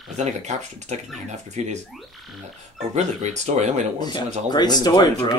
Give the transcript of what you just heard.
But then I got captured and stuck in there, and after a few days, a really great story. Then we had worm so much all Great story, bro.